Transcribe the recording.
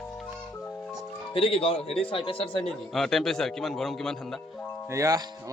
সেইটো কি হেৰি চাই, প্ৰেছাৰ চাই নেকি? অঁ, টেম্পাৰেচাৰ কিমান গৰম, কিমান ঠাণ্ডা। এয়া।